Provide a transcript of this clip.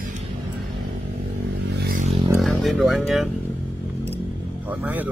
Ăn thêm đồ ăn nha. Thoải mái.